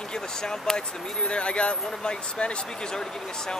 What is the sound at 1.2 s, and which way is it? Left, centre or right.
Speech, left.